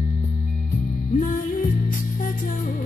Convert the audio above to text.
날 찾아오.